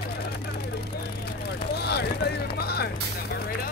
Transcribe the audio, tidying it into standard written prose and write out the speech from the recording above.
Why? It's not even mine.